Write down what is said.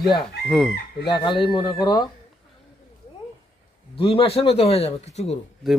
এলা খালি মনে করো 2 মাসের মধ্যে হয়ে যাবে কিছু গরু। 2।